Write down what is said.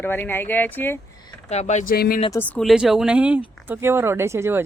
પરવારીને આવી ગયા છીએ. તો આ બાજુ જયમીને તો સ્કૂલે જવું નહીં, તો કેવો રોડે છે જોવો.